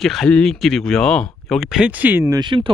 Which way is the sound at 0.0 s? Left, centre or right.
Centre.